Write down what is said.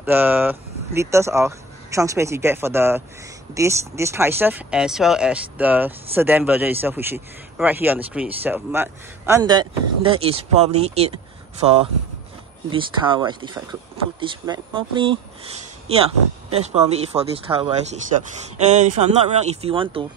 The liters of trunk space you get for this car itself, as well as the sedan version itself, which is right here on the screen itself. But on that, that is probably it for this car wise. If I could put this back properly, yeah, that's probably it for this car wise itself. And if I'm not wrong, if you want to